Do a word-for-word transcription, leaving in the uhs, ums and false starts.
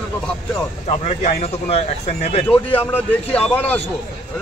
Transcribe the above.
ভাবতে হবে। আপনারা কি আইনত কোনো অ্যাকশন নেবেন? যদি আমরা দেখি আবার আসবো।